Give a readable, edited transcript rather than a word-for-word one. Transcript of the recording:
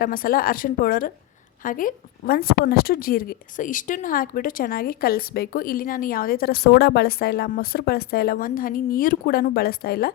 ಮಸಾಲ, ಅರ್ಶಿಣ ಪೌಡರ್, ಹಾಗೆ 1 ಸ್ಪೂನಷ್ಟು ಜೀರಿಗೆ. ಸೊ ಇಷ್ಟನ್ನು ಹಾಕಿಬಿಟ್ಟು ಚೆನ್ನಾಗಿ ಕಲಿಸ್ಬೇಕು. ಇಲ್ಲಿ ನಾನು ಯಾವುದೇ ಥರ ಸೋಡಾ ಬಳಸ್ತಾ ಇಲ್ಲ, ಮೊಸರು ಬಳಸ್ತಾ ಇಲ್ಲ, ಒಂದು ಹನಿ ನೀರು ಕೂಡ ಬಳಸ್ತಾ ಇಲ್ಲ.